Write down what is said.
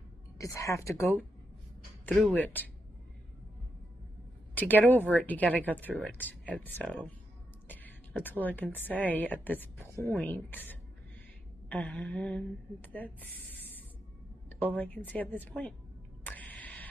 You just have to go through it. To get over it, you got to go through it. And so that's all I can say at this point. And that's all I can say at this point.